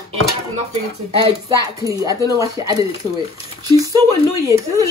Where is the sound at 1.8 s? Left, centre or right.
Centre.